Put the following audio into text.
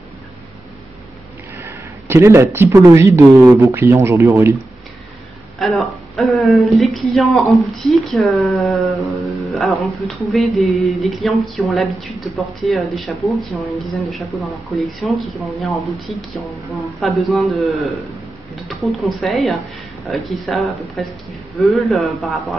Quelle est la typologie de vos clients aujourd'hui, Aurélie ? Alors, les clients en boutique, alors on peut trouver des clients qui ont l'habitude de porter des chapeaux, qui ont une dizaine de chapeaux dans leur collection, qui vont venir en boutique, qui n'ont pas besoin de trop de conseils, qui savent à peu près ce qu'ils veulent par rapport à